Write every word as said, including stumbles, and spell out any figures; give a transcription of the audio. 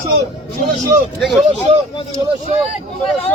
ষোলোশো, ষোলোশো, ষোলোশো, ষোলোশো।